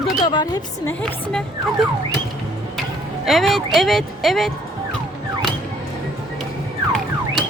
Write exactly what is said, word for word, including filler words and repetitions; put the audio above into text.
Burada da var, hepsine hepsine. Hadi. Evet, evet, evet.